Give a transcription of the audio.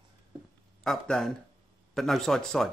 Up, down, but no side to side.